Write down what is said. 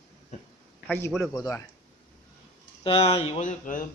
他一个都够多啊？对啊，一个就个。